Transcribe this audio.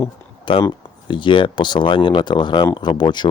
Там є посилання на Telegram робочу.